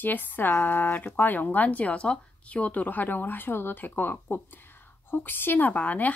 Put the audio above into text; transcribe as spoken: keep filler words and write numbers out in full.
씨에스알과 연관지어서 키워드로 활용을 하셔도 될 것 같고, 혹시나 만에